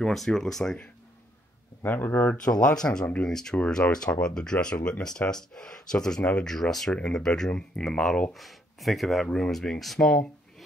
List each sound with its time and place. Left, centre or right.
0.0 s speech: centre
1.8 s speech: left
2.8 s speech: centre
3.5 s speech: left
6.5 s speech: centre
6.9 s speech: centre
7.2 s speech: centre